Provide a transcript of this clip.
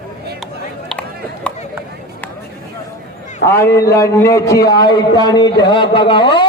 आणि लढण्याची आईट आणि ढ बघा हो.